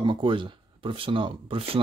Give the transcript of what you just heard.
Alguma coisa? Profissional.